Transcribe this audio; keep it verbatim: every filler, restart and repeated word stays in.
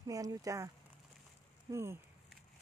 แม่นอยู่จ้า นี่